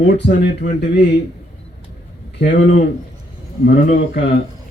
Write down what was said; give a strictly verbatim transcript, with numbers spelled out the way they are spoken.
Sports అనేటువంటివి కేవలం మనలో ఒక.